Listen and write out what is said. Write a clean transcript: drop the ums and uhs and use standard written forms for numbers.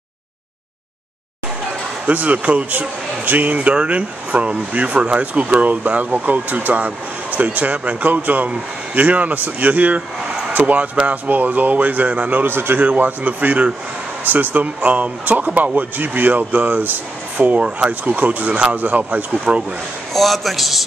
This is a Coach Gene Durden from Buford High School girls basketball coach, two-time state champ. And Coach, you're here to watch basketball as always, and I noticed that you're here watching the feeder system. Talk about what GBL does for high school coaches and how does it help high school programs? Oh, I think it's